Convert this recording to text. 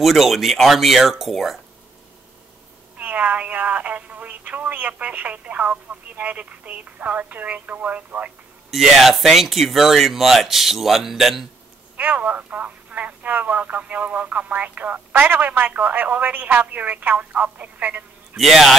Widow in the Army Air Corps. Yeah, and we truly appreciate the help of the United States during the World War II. Yeah, thank you very much, London. You're welcome. You're welcome. You're welcome, Michael. By the way, Michael, I already have your account up in front of me. Yeah,